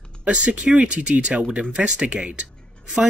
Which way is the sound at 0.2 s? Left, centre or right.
Right.